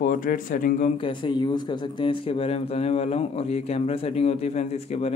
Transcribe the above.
Portrait setting को हम कैसे यूज़ कर सकते हैं इसके बारे में बताने वाला हूँ। और ये कैमरा सेटिंग होती है फ्रेंड्स, इसके बारे।